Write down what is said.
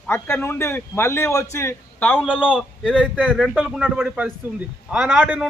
అక్కడ నుండి మళ్ళీ వచ్చి టౌన్లలో ఏదైతే రెంటలకు ఉన్నటువంటి పరిస్థితి ఉంది. ఆనాటి నుండి.